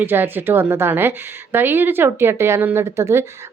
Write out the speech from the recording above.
വിചാരിച്ചിട്ട് വന്നതാണ്. ഈ ഒരു ചവിട്ടിയാട്ടെ ഞാനൊന്നെടുത്തത്.